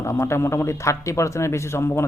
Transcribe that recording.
মোটামুটি 30%-এর বেশি সম্ভাবনা।